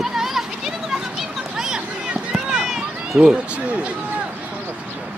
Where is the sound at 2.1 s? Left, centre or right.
Centre.